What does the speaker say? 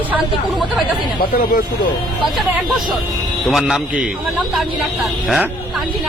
শান্তি কোনো মতে পাইতাছি না। বাচ্চাটা বয়স কত? বাচ্চাটা 1 বছর। তোমার নাম কি? আমার নাম তানজিন আক্তার। হ্যাঁ? তানজিন।